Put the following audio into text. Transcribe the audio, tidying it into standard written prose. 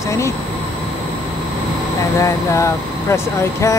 Any, and then press OK.